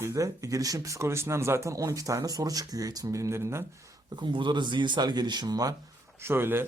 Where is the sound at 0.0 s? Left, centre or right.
Right.